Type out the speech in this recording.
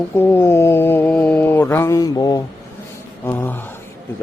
요거랑 뭐.